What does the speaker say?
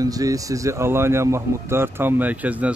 Sizi Alanya Mahmutlar tam mərkəzindən.